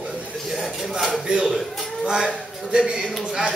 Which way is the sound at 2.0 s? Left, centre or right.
Right.